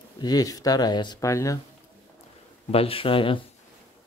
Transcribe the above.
Здесь вторая спальня. Большая.